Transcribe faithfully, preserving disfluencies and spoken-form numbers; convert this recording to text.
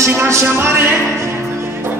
Și nașa mare.